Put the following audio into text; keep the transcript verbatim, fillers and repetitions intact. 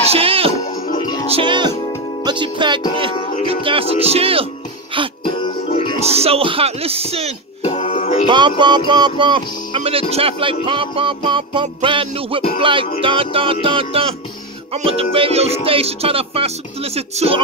Chill, chill. Auntie Pac-Man, you got to chill. Hot, I'm so hot, listen. Bomb, bomb, bomb, bomb. I'm in the trap like bomb, bomb, bomb, bomb. Brand new whip like dun, dun, dun, dun. I'm on the radio station trying to find something to listen to.